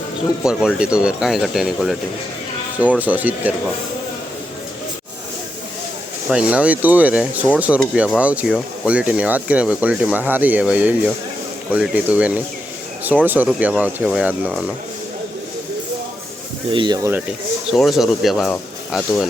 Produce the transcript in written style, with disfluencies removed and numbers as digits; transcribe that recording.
Super quality તુવેર, કાંઈ ઘટે નહીં ક્વોલિટી. 1670 ભાવ. ભાઈ, નવી તુવેર હે, 1600 રૂપિયા ભાવ થયો. ક્વોલિટીની વાત કરીએ ભાઈ, ક્વોલિટીમાં સારી છે ભાઈ, જોઈ લ્યો ક્વોલિટી તુવેરની. 1600 રૂપિયા ભાવ થયો ભાઈ આજનો આનો. જોઈ લ્યો ક્વોલિટી, 1600 રૂપિયા ભાવ આ તુવેર.